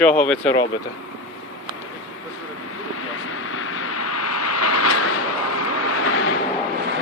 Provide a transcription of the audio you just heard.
Чого ви це робите?